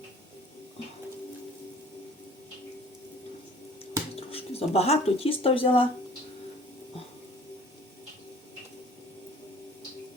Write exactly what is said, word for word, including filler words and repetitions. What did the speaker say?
Трошки забагато тіста взяла.